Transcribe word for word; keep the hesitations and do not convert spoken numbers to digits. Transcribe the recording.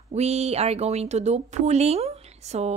We are going to do pulling. So,